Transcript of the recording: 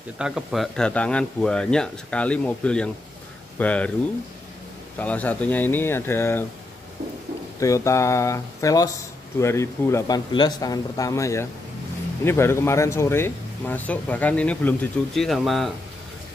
Kita kedatangan banyak sekali mobil yang baru. Salah satunya ini ada Toyota Veloz 2018 tangan pertama ya. Ini baru kemarin sore masuk, bahkan ini belum dicuci sama.